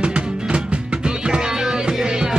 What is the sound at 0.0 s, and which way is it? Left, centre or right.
Music, right.